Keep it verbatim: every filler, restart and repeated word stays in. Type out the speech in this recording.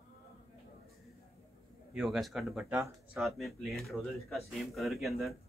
ये होगा इसका दुपट्टा, साथ में प्लेन ट्राउज़र इसका सेम कलर के अंदर।